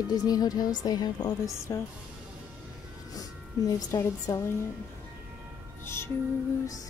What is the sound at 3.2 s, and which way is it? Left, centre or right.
Music, left.